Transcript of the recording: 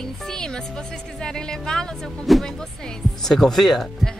Em cima, se vocês quiserem levá-las, eu confio em vocês. Você confia?